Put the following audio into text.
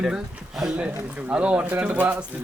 അല്ലേ, അത് ഓട്ട രണ്ട്.